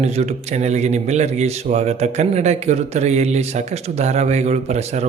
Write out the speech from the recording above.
YouTube ಚಾನೆಲ್ಗೆ ನಿಮ್ಮೆಲ್ಲರಿಗೆ ಸ್ವಾಗತ. ಕನ್ನಡ ಕಿರುತೆರೆಯಲ್ಲಿ ಸಾಕಷ್ಟು ಧಾರಾವಾಹಿಗಳು ಪ್ರಸಾರ.